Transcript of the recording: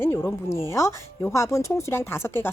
요런 분이에요. 요 화분 총수량 5개가.